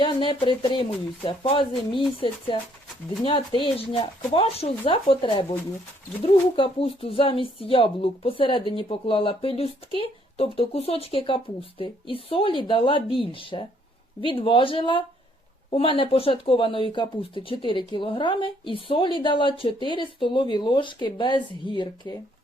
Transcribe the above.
Я не притримуюся фази місяця, дня, тижня, квашу за потребою. В другу капусту замість яблук посередині поклала пелюстки, тобто кусочки капусти, і солі дала більше. Відважила. У мене пошаткованої капусти 4 кг і солі дала 4 столові ложки без гірки.